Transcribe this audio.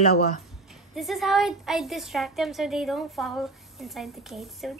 Dalawa. This is how I distract them so they don't fall inside the cage. So.